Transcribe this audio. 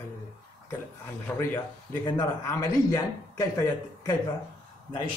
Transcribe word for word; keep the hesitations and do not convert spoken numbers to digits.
عن الحرية لكي نرى عمليا كيف يت... كيف نعيش.